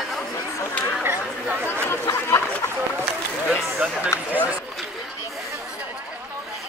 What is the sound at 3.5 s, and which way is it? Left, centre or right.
Speech, centre.